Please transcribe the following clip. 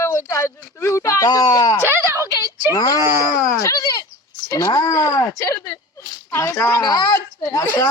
বলছে, আর্জুন, তুমি উঠো আর্জুন। ছেড়ে দে ওকে, ছেড়ে দে। ছেড়ে দে। না। ছেড়ে দে। নাচা। নাচা।